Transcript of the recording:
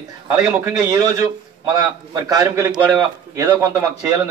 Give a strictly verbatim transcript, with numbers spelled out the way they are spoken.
అలాగే ముఖ్యంగా ఈ రోజు మన మరి కార్మికులకి కూడా ఏదో కొంత మాకు చేయాలని.